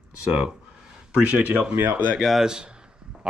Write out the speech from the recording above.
So appreciate you helping me out with that, guys.